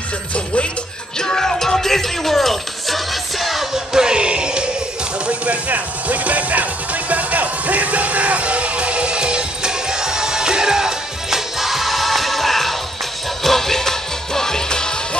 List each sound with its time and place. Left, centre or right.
1.2 s music: centre
3.9 s music: centre